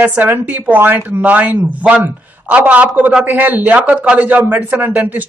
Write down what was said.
70.91। अब आपको बताते हैं Liaquat college of medicine and dentistry।